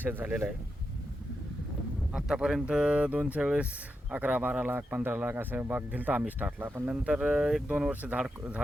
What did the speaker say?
झालेला आहे. आत्तापर्यंत दोनच्या वेळेस 11-12 लाख, 15 लाख असं बाग दिलता आम्ही स्टार्टला, पण नंतर 1-2 वर्ष झाड.